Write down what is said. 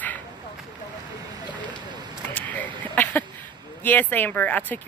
Yes, Amber, I took